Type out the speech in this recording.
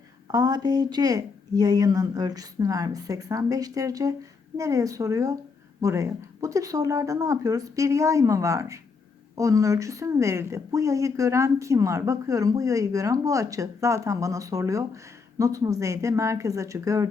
ABC yayının ölçüsünü vermiş 85 derece. Nereye soruyor? Buraya. Bu tip sorularda ne yapıyoruz? Bir yay mı var? Onun ölçüsü mü verildi? Bu yayı gören kim var? Bakıyorum, bu yayı gören bu açı. Zaten bana soruluyor. Notumuz neydi? Merkez açı gördüğümüz.